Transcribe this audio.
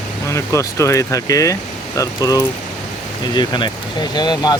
অনেক কষ্ট হয়ে থাকে, তারপরেও এই যে এখানে একটা। সেই হিসাবে মাছ।